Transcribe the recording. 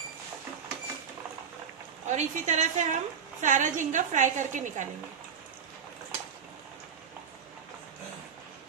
और इसी तरह से हम सारा झींगा फ्राई करके निकालेंगे।